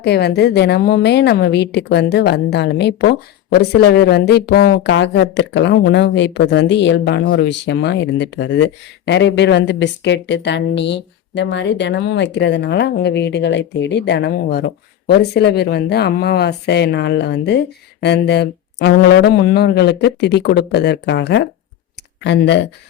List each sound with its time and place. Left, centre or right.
0.0 s a woman's voice: left